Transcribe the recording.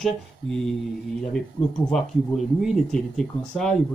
Il avait le pouvoir qu'il voulait lui, il était comme ça, il